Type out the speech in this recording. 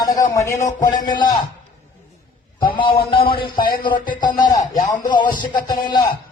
ನನಗ ಮನಿನೂ ಕೊಳೆಮಿಲ್ಲ ತಮ್ಮ. ಒಂದ ನೋಡಿ, ತಾಯಿಂದ ರೊಟ್ಟಿ ತಂದಾರ, ಯಾವಂದು ಅವಶ್ಯಕತೆನೂ ಇಲ್ಲ.